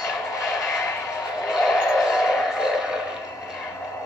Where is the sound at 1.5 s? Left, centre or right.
Centre.